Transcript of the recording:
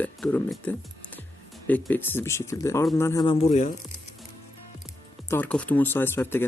Görünmekte. Backpack'siz bir şekilde. Ardından hemen buraya Dark of the Moon Sideswipe'de.